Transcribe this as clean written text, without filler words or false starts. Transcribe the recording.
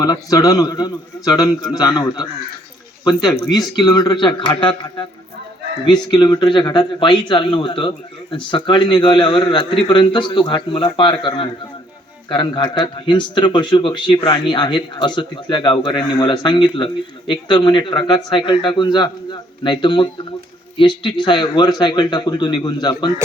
मला चढण होती, चढण जाणं होतं. पण त्या 20 किलोमीटरच्या घाटात, 20 किलोमीटरच्या घाटात पायी चालणं होतं आणि सकाळी निघाल्यावर रात्रीपर्यंतच तो घाट मला पार करणं होतं. कारण घाटात हिंस्त्र पशुपक्षी प्राणी आहेत असं तिथल्या गावकऱ्यांनी मला सांगितलं. एकतर म्हणे ट्रकात सायकल टाकून जा, नाही तर मग एसटीत वर सायकल टाकून तू निघून जा. पण.